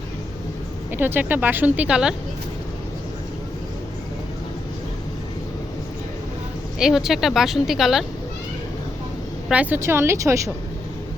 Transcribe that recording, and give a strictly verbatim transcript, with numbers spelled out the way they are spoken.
এটা হচ্ছে একটা বাসন্তী কালার। এই হচ্ছে একটা বাসন্তী কালার, প্রাইস হচ্ছে অনলি ছয়শো।